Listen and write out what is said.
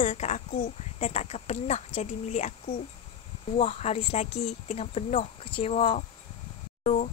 Kat aku dan takkan pernah jadi milik aku. Wah Haris lagi dengan penuh kecewa.